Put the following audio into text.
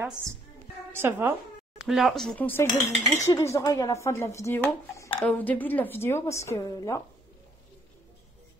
Ça va. Là, je vous conseille de vous boucher les oreilles à la fin de la vidéo, au début de la vidéo, parce que là.